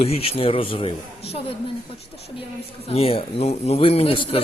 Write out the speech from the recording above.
Логічний розрив. Що ви від мене хочете, щоб я вам сказала? Ні, ну ви мені сказали.